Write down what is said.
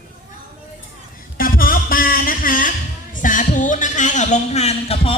กระเพาะปลานะคะ สาธุนะคะกับโรงทานกระเพาะ